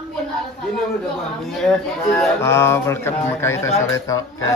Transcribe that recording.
Ah, berkat pemakai kita sore tu. Okay.